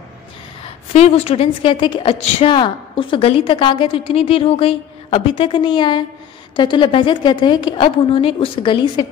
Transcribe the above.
फिर वो स्टूडेंट्स कहते हैं कि अच्छा, उस गली तक आ गए तो इतनी देर हो गई, अभी तक नहीं आया। तो आयतुल्लाह बहजत कहते हैं कि अब उन्होंने उस गली से